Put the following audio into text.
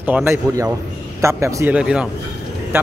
ຕອນໄດ້ຜູ້ດຽວ ຈັບແບບຊີ້ເລີຍພີ່ນ້ອງ ຈັ